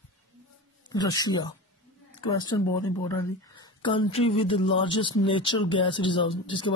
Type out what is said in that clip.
Russia. Question बहुत important है। Country with largest natural gas reserve, जिसके।